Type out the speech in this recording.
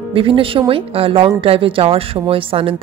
বিভিন্ন সময় লং ড্রাইভে যাওয়ার সময় সানন্দ।